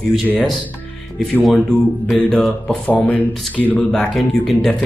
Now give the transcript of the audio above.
Vue.js. If you want to build a performant, scalable backend, you can definitely